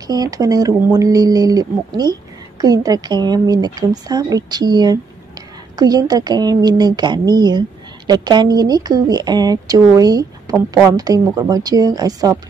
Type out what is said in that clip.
ការធ្វើនៅរូបមន្តលីលេលាបមុខនេះ គឺយើងត្រូវការមាននូវគ្រឿងផ្សំដូចជា គឺយើងត្រូវការមាននៅកានី ដែលកានីនេះគឺវាអាចជួយបំប៉នផ្ទៃមុខរបស់យើងឲ្យស។